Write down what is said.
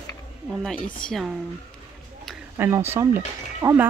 On a ici un ensemble en marbre.